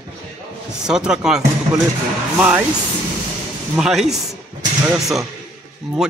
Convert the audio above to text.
Só trocar uma do coletor. Mas, olha só, um monte.